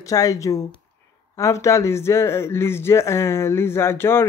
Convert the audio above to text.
Charge o after Liz Anjorin.